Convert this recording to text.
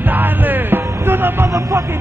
Island to the motherfucking.